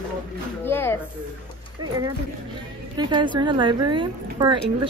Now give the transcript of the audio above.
Yes. Hey guys, we're in the library for our English.